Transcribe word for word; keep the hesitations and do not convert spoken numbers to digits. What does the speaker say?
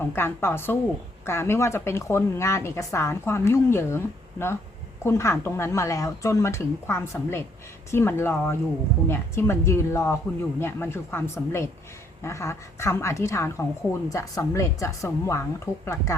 ของการต่อสู้การไม่ว่าจะเป็นคนงานเอกสารความยุ่งเหยิงเนาะคุณผ่านตรงนั้นมาแล้ว จนมาถึงความสำเร็จที่มันรออยู่คุณเนี่ยที่มันยืนรอคุณอยู่เนี่ยมันคือความสำเร็จนะคะคำอธิษฐานของคุณจะสำเร็จจะสมหวังทุกประการ